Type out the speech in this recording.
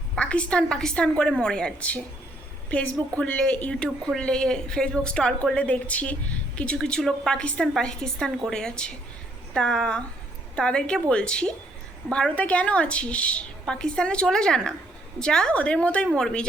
পাকিস্তান পাকিস্তান করে মরে যাচ্ছে। ফেসবুক খুললে, ইউটিউব খুললে, ফেসবুক স্ক্রল করলে দেখছি কিছু কিছু লোক পাকিস্তান পাকিস্তান করে যাচ্ছে। তা তাদেরকে বলছি, ভারতে কেন আছিস? পাকিস্তানে চলে যা না, যা ওদের মতোই মরবি।